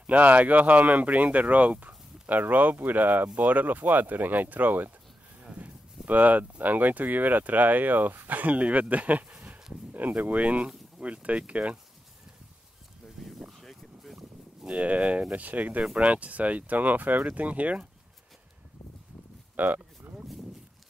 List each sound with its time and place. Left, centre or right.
0.0 s speech: right
13.2 s a sound: centre
14.6 s speech: right
15.8 s speech: centre
16.1 s speech: right
19.5 s speech: right